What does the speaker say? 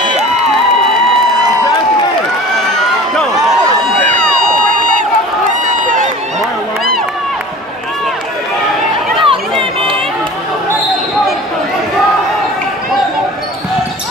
Go.